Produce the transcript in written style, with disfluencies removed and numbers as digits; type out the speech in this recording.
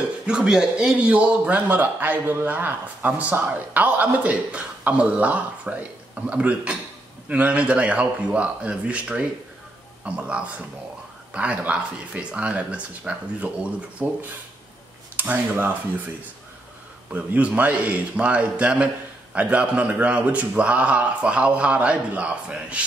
You could be an 80-year-old grandmother. I will laugh. I'm sorry. I'm gonna tell you, I'm gonna laugh, right? I'm gonna, you know what I mean? Then I can help you out. And if you're straight, I'm gonna laugh some more. But I ain't gonna laugh in your face. I ain't that disrespectful. If you're older folk, I ain't gonna laugh in your face. But if you was my age, my damn it, I dropping on the ground with you for how hard I be laughing.